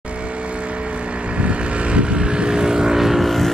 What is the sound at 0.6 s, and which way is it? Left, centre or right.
Vehicle, right.